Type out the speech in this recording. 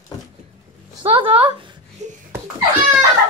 Slå off.